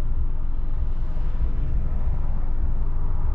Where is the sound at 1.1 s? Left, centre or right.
Right.